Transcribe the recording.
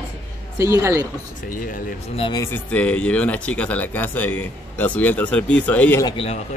Se llega lejos. Se llega lejos. Una vez llevé a unas chicas a la casa y la subí al tercer piso. Ella es la que la bajó.